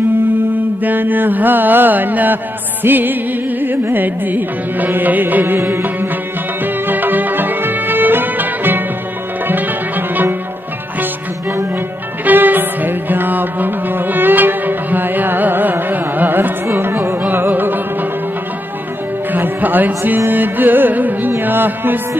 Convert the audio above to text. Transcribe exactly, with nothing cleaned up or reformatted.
Hala silmedim. Aşk bu mu, sevda bu mu, hayat bu mu? Kalp acı, dünya hüzün.